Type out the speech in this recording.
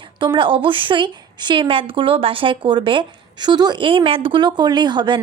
তোমরা অবশ্যই সেই ম্যাথগুলো বাসায় করবে। শুধু এই ম্যাথগুলো করলেই হবে না।